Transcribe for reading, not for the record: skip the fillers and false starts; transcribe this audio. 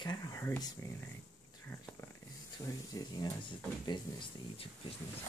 Kind of hurts me, like, it hurts, but it's what it is, you know, this is the business, the YouTube business.